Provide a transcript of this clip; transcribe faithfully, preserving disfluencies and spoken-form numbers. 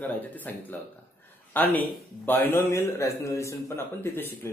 करायचे ते सांगितलं होता आणि बायनॉमियल रॅशनलायझेशन पण आपण तिथे शिकलेलो.